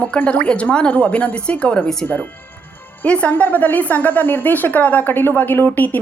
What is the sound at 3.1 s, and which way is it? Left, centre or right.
A woman's voice, left.